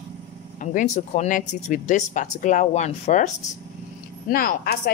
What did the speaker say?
I'm going to connect it with this particular one first. Now, as I